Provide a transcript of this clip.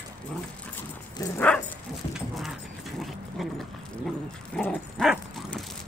(no speech)